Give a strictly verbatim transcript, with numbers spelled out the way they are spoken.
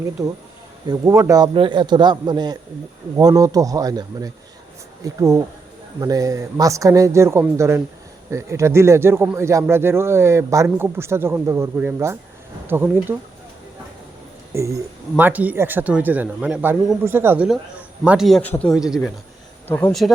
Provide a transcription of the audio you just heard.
কিন্তু গোবরটা আপনার এতটা মানে ঘন তো হয় না, মানে একটু মানে মাঝখানে যেরকম ধরেন এটা দিলে যেরকম এই যে আমরা যে ভার্মি কম্পোস্টটা যখন ব্যবহার করি আমরা, তখন কিন্তু এই মাটি একসাথে হইতে দেয় না, মানে ভার্মি কম্পোস্টের কাজ হলো মাটি একসাথে হইতে দিবে না, তখন সেটা।